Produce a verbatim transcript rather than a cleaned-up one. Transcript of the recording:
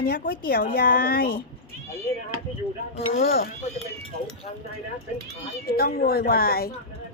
เนี้ยก๋วยเตี๋ยวยาย เออ ไม่ต้องโวยวาย